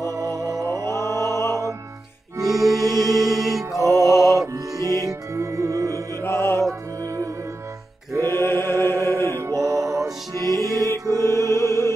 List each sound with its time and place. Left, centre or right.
0.0 s music: right
1.2 s music: left
2.3 s music: right
3.3 s mantra: centre
3.7 s music: right
6.2 s music: left
8.2 s mantra: left
9.3 s music: right
11.3 s music: left